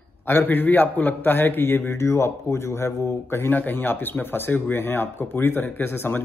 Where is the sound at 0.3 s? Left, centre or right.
Left.